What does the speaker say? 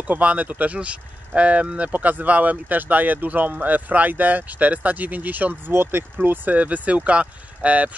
To też już pokazywałem i też daje dużą frajdę. 490 zł plus wysyłka.